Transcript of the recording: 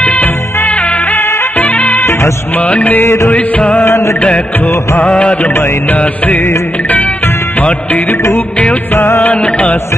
আসমানের ওই শান দেখো হার মাইনাসে, মাটির বুকেও শান আছে।